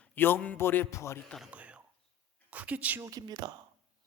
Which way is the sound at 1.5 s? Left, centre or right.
Right.